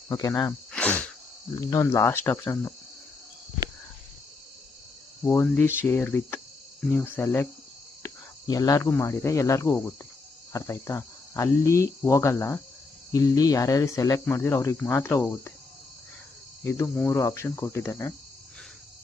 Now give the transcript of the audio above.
ಓಕೆನಾ? ಇನ್ನೊಂದು last option, only share with. ನೀವು ಸೆಲೆಕ್ಟ್ ಎಲ್ಲರಿಗೂ ಮಾಡಿದರೆ ಎಲ್ಲರಿಗೂ ಹೋಗುತ್ತೆ, ಅರ್ಥ ಆಯ್ತಾ? ಅಲ್ಲಿ ಹೋಗಲ್ಲ, ಇಲ್ಲಿ ಯಾರ್ಯಾರು ಸೆಲೆಕ್ಟ್ ಮಾಡಿದ್ರೆ ಅವ್ರಿಗೆ ಮಾತ್ರ ಹೋಗುತ್ತೆ. ಇದು ಮೂರು ಆಪ್ಷನ್ ಕೊಟ್ಟಿದ್ದಾನೆ.